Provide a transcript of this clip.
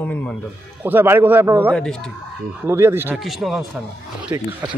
মমিন মণ্ডল। কোথায় বাড়ি, কোথায় আপনার দাদা? নদিয়া ডিস্ট্রিক্ট। নদিয়া ডিস্ট্রিক্ট, কৃষ্ণগঞ্জ থানা। ঠিক আছে।